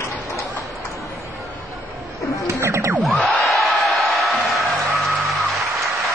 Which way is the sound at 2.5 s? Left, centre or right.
Right.